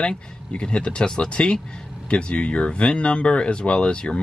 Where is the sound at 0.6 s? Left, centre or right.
Left.